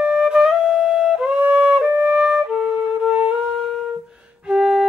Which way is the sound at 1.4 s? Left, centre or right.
Right.